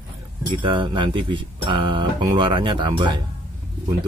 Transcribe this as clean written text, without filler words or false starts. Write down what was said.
Kita nanti pengeluarannya tambah ya. Untuk